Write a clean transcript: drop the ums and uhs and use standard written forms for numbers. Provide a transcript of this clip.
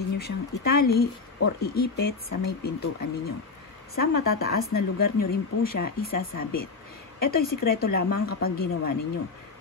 Nyo siyang itali or iipit sa may pintuan ninyo. Sa matataas na lugar nyo rin po siya isasabit. Ito ay sikreto lamang kapag ginawa ninyo.